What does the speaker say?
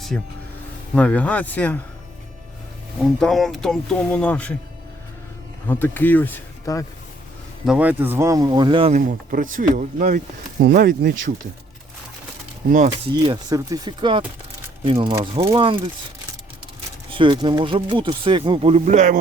Всім навігація. Вон там вон том-тому наші. Отакий ось. Так. Давайте з вами оглянемо. Працює, от навіть, ну, навіть не чути. У нас є сертифікат, він у нас голландець. Все як не може бути, все як ми полюбляємо.